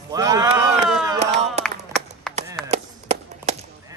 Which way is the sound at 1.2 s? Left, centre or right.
Centre.